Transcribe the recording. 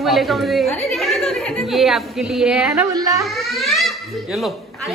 बोलेगा मुझे ये आपके लिए है ना बुल्ला। ये लो।